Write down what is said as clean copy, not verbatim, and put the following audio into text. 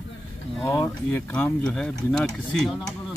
और ये काम जो है बिना किसी।